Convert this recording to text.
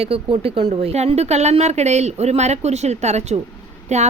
കൂട്ടിക്കൊണ്ടുപോയി. രണ്ടു കള്ളന്മാർക്കിടയിൽ ഒരു മരക്കുരിശിൽ തറച്ചു.